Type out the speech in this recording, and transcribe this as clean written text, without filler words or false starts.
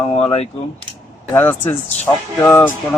আসসালামু আলাইকুম। দেখা যাচ্ছে শক্ত কোনো।